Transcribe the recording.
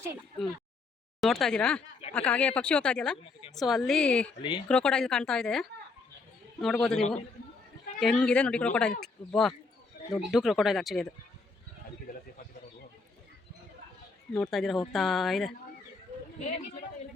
ನೋಡ್ತಾ ಇದ್ದೀರಾ, ಆ ಕಾಗೆ ಪಕ್ಷಿ ಹೋಗ್ತಾ ಇದೆಯಲ್ಲ, ಸೊ ಅಲ್ಲಿ ಕ್ರೋಕೊಡೈಲ್ ಕಾಣ್ತಾ ಇದೆ. ನೋಡ್ಬೋದು ನೀವು ಹೆಂಗಿದೆ ನೋಡಿ ಕ್ರೋಕೊಡೈಲ್. ವಾ, ದೊಡ್ಡ ಕ್ರೋಕೊಡೈಲ್ ಆ್ಯಕ್ಚುಲಿ ಅದು. ನೋಡ್ತಾ ಇದ್ದೀರಾ, ಹೋಗ್ತಾ ಇದೆ.